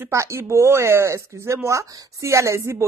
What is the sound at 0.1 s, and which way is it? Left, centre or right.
A woman's voice, right.